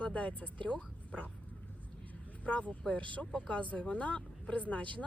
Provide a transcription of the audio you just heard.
Складається з трьох вправ. Вправу першу показую, вона призначена.